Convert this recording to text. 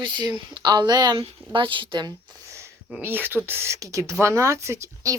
Друзі, але, бачите, їх тут скільки? 12 і.